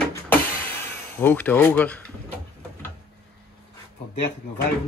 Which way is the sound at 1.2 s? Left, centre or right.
Centre.